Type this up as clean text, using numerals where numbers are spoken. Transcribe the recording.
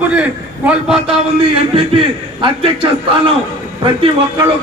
కోల్పోతా ఉంది ఎంపీపీ అధ్యక్ష స్థానం. ప్రతి ఒక్కళ్ళు.